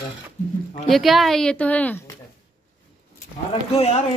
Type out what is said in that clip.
ये क्या है? ये तो है। हाँ, रख दो यार।